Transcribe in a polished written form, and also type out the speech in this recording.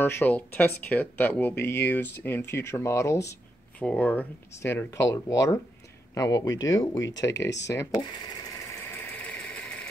Commercial test kit that will be used in future models for standard colored water. Now what we do, we take a sample.